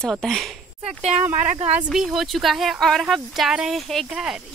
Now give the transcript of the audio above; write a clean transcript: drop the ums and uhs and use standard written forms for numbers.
होता है। सकते हैं हमारा घास भी हो चुका है और हम जा रहे हैं घर।